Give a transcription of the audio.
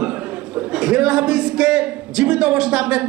হেলাল হাফিজকে জীবিত অবস্থা আমরা।